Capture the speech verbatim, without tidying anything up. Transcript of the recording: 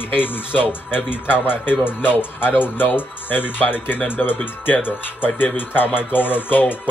Hate me so. Every time I hear them no, I don't know. Everybody can never be together. But every time I go to go.